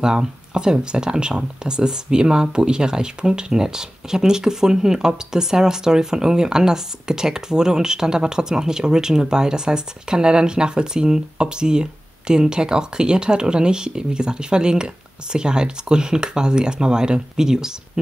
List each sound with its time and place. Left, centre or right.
0.0 s speech: centre